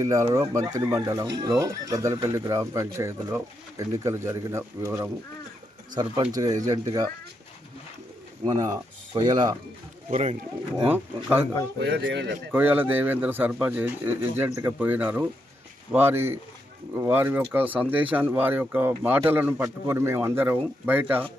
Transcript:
జిల్లాలో మంథని మండలంలో గద్దలపల్లి గ్రామ పంచాయతీలో ఎన్నికలు జరిగిన వివరము. సర్పంచ్గా ఏజెంట్గా మన కొయ్యల దేవేంద్ర సర్పంచ్ ఏజెంట్గా పోయినారు. వారి యొక్క సందేశాన్ని, వారి యొక్క మాటలను పట్టుకొని మేము అందరం బయట.